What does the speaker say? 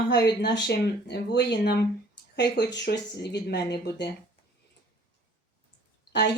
Допомагають нашим воїнам, хай хоч щось від мене буде. А